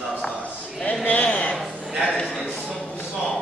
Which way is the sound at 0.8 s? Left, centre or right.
Left.